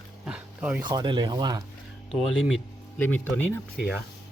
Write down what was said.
อ่ะก็วิเคราะห์ได้เลยครับว่าตัว limit ตัวนี้นะเสีย